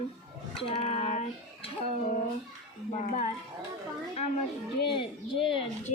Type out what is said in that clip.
4, 6, 12. આમાંથી જે જે.